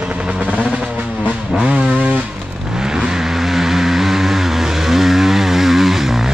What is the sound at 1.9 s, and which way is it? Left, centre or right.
Vehicle, right.